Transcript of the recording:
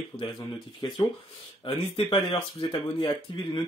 Pour des raisons de notification. N'hésitez pas d'ailleurs, si vous êtes abonné, à activer les notifications.